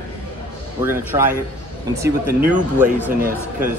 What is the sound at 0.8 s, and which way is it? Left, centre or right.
Speech, centre.